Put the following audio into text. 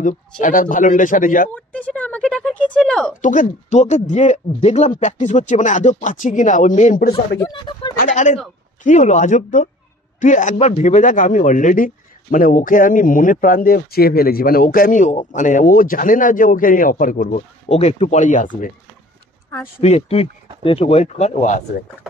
একটা ভালো রিলেশনে যা। করতে সেটা আমাকে ডাকার কি ছিল? তোকে তোকে দিয়ে দেখলাম প্র্যাকটিস হচ্ছে, মানে আদৌ পাচ্ছি কিনা, ওই মেয়ে ইমপ্রেস হবে কি। আরে আরে কি হলো আজব তো, তুই একবার ভেবে দেখ। আমি অলরেডি মানে ওকে আমি মনে প্রাণ দিয়ে চেয়ে ফেলেছি, মানে ওকে আমি মানে ও জানে না যে ওকে আমি অফার করবো, ওকে একটু পরেই আসবে। তুই তুই তুই একটু ওয়েট কর, ও আসবে।